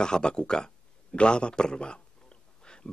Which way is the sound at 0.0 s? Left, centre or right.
Left.